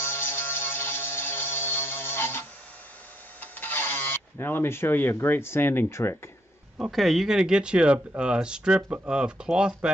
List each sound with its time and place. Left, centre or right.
0.0 s a sound: left
3.3 s honk: left
6.9 s speech: centre; by 9.8 s right